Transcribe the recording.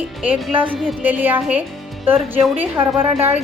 एक ग्लास घेतलेली आहे. तर जेवढी हरभरा डाळ